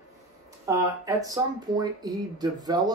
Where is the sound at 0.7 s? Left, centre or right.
Centre.